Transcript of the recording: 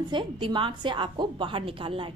से दिमाग से आपको बाहर निकालना है।